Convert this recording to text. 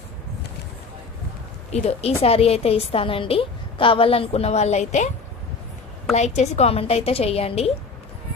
ఇదో ఈ శారీ అయితే ఇస్తానండి. కావాలనుకున్న వాళ్ళైతే లైక్ చేసి కామెంట్ అయితే చేయండి.